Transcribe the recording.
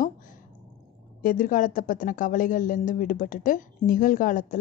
எதிர்காலத்தை பற்றின கவலைகள்லேருந்து விடுபட்டுட்டு நிகழ்காலத்தில்.